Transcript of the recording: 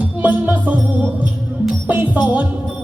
มันมาสู่ ไปสอน